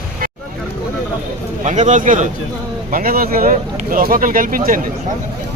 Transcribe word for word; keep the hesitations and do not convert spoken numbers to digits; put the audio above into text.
బంగారాజు గారు, బంగారాజు గారు, మీరు ఒక్కొక్కరు కల్పించండి.